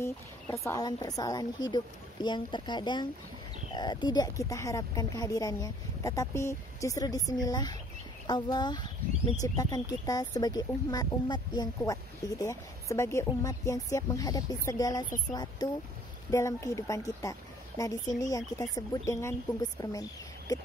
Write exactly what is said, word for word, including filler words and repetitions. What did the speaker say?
Persoalan-persoalan hidup yang terkadang uh, tidak kita harapkan kehadirannya, tetapi justru disinilah Allah menciptakan kita sebagai umat-umat yang kuat, begitu ya, sebagai umat yang siap menghadapi segala sesuatu dalam kehidupan kita. Nah, di sini yang kita sebut dengan bungkus permen.